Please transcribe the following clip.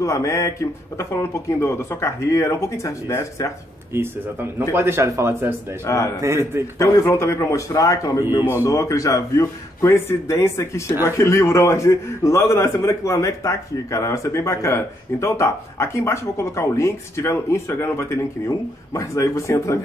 Lamec, vou estar falando um pouquinho da sua carreira, um pouquinho de Service Desk, certo? Isso, exatamente. Não pode deixar de falar de Service Desk. Né? Tem um livrão também pra mostrar, que um amigo meu mandou, que ele já viu. Coincidência que chegou aquele livrão aqui logo na semana que o Lamec tá aqui, cara. Vai ser bem bacana. Então tá, aqui embaixo eu vou colocar o link. Se tiver no Instagram não vai ter link nenhum, mas aí você entra na minha